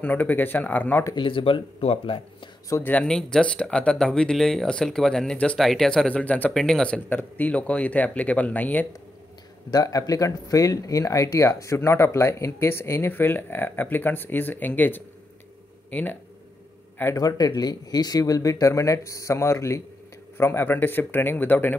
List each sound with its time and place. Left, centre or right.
0.0 s a man's voice: centre
1.1 s speech: left
2.8 s a man's voice: left
3.1 s speech: centre
6.0 s a man's voice: centre
6.5 s speech: centre
9.7 s speech: left; by 16.2 s centre
17.2 s a man's voice: left